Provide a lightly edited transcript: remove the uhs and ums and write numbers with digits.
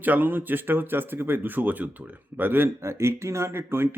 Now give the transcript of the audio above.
চালানোর চেষ্টা হচ্ছে আজ থেকে প্রায় 200 বছর ধরে। By the 1820।